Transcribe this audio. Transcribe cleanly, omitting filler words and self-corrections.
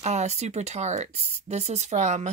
Supertarts. This is from